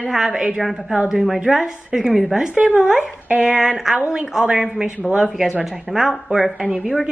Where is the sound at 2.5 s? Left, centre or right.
Right.